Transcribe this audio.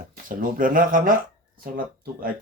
สรุปแล้วเนาะครับเนาะสำหรับทุกอา